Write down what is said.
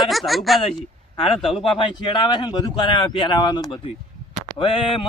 તલુપા જશે. અરે તલુપા ભાઈ છેડાવે છે ને બધું કરાવે, પહેરાવાનું બધું. હવે.